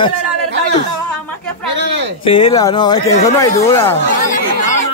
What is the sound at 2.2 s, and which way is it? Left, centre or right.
Speech, centre.